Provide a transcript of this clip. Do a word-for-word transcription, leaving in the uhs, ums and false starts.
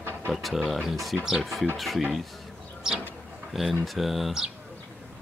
But uh, I can see quite a few trees, and uh,